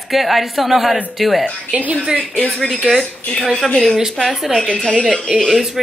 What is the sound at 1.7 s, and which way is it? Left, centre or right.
Speech, right.